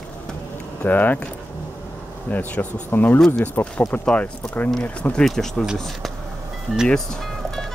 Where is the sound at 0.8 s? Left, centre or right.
Left.